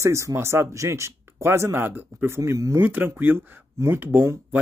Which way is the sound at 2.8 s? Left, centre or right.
Right.